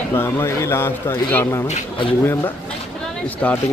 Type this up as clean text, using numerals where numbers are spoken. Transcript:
നമ്മൾ ഈ ലാസ്റ്റ് ഈ കാണുന്നതാണ് അജ്മീറിന്റെ സ്റ്റാർട്ടിങ്.